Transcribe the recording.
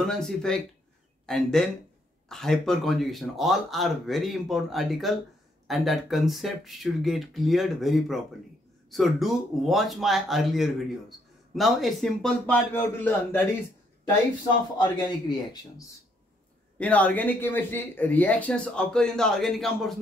Resonance effect and then hyperconjugation. All are very important article and that concept should get cleared very properly. So do watch my earlier videos. Now a simple part we have to learn, that is types of organic reactions. In organic chemistry, reactions occur in the organic compounds.